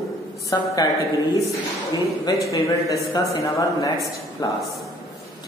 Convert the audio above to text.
Subcategories which we will discuss in our next class.